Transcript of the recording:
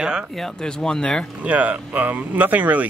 Yeah, there's one there. Yeah, nothing really.